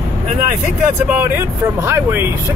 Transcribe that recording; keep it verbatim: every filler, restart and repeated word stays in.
And I think that's about it from Highway